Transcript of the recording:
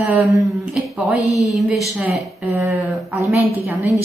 E poi invece alimenti che hanno indice